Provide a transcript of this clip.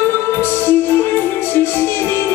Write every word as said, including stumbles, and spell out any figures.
是假是真。